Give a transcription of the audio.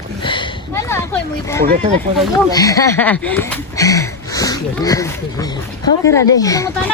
Ano ako mo ipo. Okay ra day.